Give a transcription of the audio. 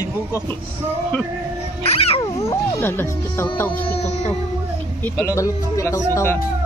Bukong. Lah, sikit tahu-tahu, sikit tahu-tahu. Itu balut sikit tahu-tahu.